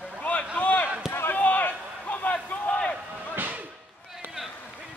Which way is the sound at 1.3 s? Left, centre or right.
Left.